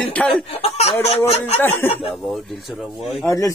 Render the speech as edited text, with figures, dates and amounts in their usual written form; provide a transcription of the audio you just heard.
Oriental. Davao Oriental. Davao del Sur boy. Del.